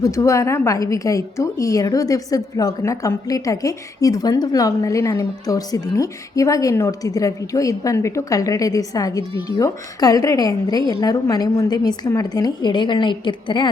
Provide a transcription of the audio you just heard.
ಬುಧವಾರ ಬಾಯಿಬೀಗ ಇತ್ತು. ಈ ಎರಡೂ ದಿವಸದ ವ್ಲಾಗನ್ನ ಕಂಪ್ಲೀಟಾಗಿ ಇದು ಒಂದು ವ್ಲಾಗ್ನಲ್ಲಿ ನಾನು ನಿಮಗೆ ತೋರಿಸಿದ್ದೀನಿ. ಇವಾಗ ಏನು ನೋಡ್ತಿದ್ದೀರಾ ವಿಡಿಯೋ, ಇದು ಬಂದುಬಿಟ್ಟು ಕಲ್ರೆಡೆ ದಿವಸ ಆಗಿದ್ದ ವಿಡಿಯೋ. ಕಲ್ರೆಡೆ ಅಂದರೆ ಎಲ್ಲರೂ ಮನೆ ಮುಂದೆ ಮೀಸಲು ಮಾಡ್ದೇನೆ ಎಡೆಗಳನ್ನ ಇಟ್ಟಿರ್ತಾರೆ.